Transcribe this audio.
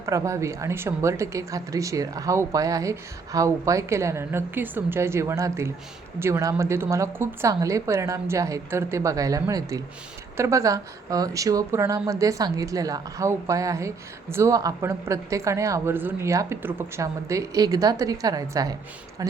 प्रभावी आणि 100% खात्रीशीर हा उपाय आहे. हा उपाय केल्यानं नक्कीच तुमच्या जीवनामध्ये तुम्हाला खूप चांगले परिणाम जे आहेत तर ते बघायला मिळतील. तर बघा, शिवपुराणामध्ये सांगितलेला हा उपाय आहे जो आपण प्रत्येकाने आवर्जून या पितृपक्षामध्ये एकदा तरी करायचा आहे. आणि